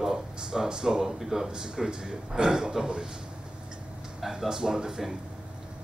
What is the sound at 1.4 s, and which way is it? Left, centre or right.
A man's voice, right.